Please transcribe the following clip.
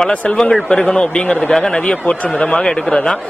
பல செல்வங்கள் பெருகணும் அப்படிங்கிறதுக்காக நதியை போற்றும் விதமாக எடுக்கிறது தான்.